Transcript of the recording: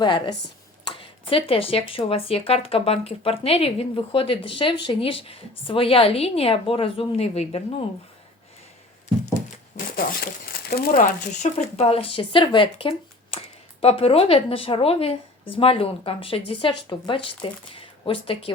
Верес. Це теж, якщо у вас є картка банків партнерів, він виходить дешевше, ніж своя лінія або розумний вибір. Ну, отак от. Тому раджу, що придбала ще? Серветки паперові, одношарові з малюнком. 60 штук, бачите? Ось такі.